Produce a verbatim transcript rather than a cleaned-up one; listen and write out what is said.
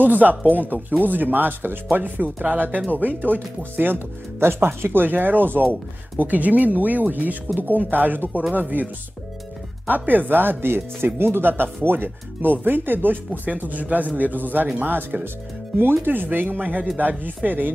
Estudos apontam que o uso de máscaras pode filtrar até noventa e oito por cento das partículas de aerosol, o que diminui o risco do contágio do coronavírus. Apesar de, segundo o Datafolha, noventa e dois por cento dos brasileiros usarem máscaras, muitos veem uma realidade diferente.